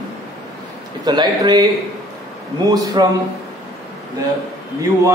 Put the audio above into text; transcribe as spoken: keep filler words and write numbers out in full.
If the light ray moves from the mu one.